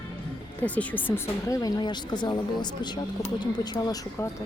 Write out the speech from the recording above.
1700 гривень, ну я ж сказала, було спочатку, потім почала шукати.